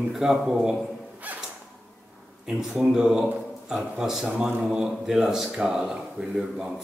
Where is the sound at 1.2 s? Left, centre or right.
Right.